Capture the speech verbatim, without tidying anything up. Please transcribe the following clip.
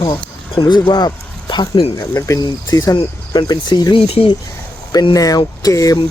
ผมรู้สึกว่าภาคหนึ่งเนี่ยมันเป็นซีซั่นมันเป็นซีรีส์ที่เป็นแนวเกม